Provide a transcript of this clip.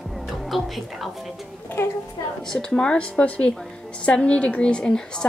Go pick the outfit. Okay, let's go. So tomorrow's supposed to be 70 degrees and